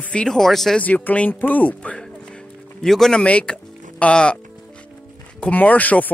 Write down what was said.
Feed horses, you clean poop. You're gonna make a commercial for.